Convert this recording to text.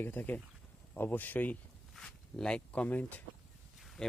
লেগে থাকে অবশ্যই লাইক, কমেন্ট।